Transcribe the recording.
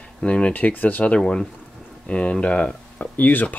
And then I'm going to take this other one and use a